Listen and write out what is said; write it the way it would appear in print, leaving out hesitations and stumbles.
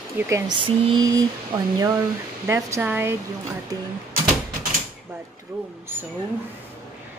You can see on your left side yung ating bathroom. So,